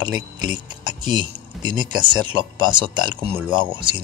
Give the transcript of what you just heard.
Darle clic aquí. Tienes que hacer los pasos tal como lo hago. Si